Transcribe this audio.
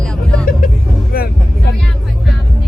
แล้วพี่น้อง เจ้าย่างคอยทำ